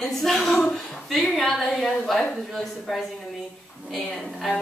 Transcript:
And so figuring out that he has a wife was really surprising to me, and I